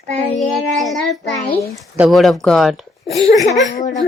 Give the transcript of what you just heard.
The word of God.